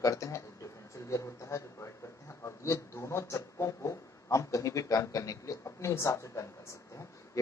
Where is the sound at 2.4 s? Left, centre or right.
Left.